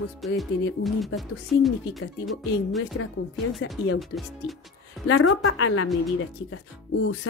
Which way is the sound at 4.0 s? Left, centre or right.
Centre.